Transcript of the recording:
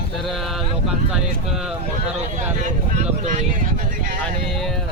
तर लोकांचा एक मोठा रोजगार उपलब्ध होईल आणि.